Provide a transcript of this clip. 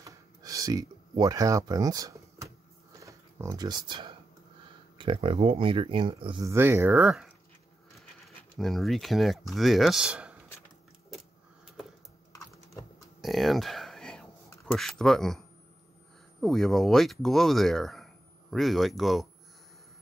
See what happens. I'll just connect my voltmeter in there and then reconnect this and push the button. Oh, we have a light glow there. Really light glow.